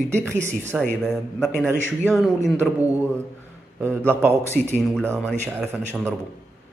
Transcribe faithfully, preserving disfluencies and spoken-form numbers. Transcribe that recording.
Dépressif, ça y est، باقينا غير شوية نولي نضربو de la paroxétine ولا مانيش عارف أنا شنضربو.